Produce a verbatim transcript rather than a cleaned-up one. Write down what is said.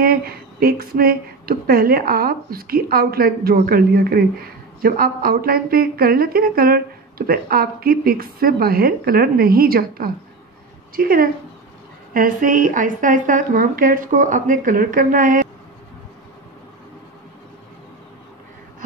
हैं पिक्स में तो पहले आप उसकी आउटलाइन ड्रॉ कर लिया करें। जब आप आउटलाइन पे कर लेते हैं ना कलर, तो फिर आपकी पिक्स से बाहर कलर नहीं जाता, ठीक है ना। ऐसे ही आहिस्ता आहिस्ता तमाम कैट्स को आपने कलर करना है।